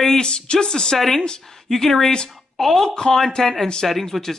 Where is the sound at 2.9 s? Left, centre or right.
Left.